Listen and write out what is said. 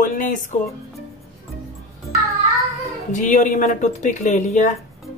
खोलने इसको जी। और ये मैंने टूथपिक ले लिया है।